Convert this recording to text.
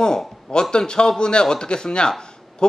어떤 처분에 어떻게 쓰냐?